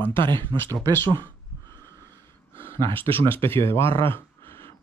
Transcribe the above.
Levantar, nuestro peso. Nah, esto es una especie de barra.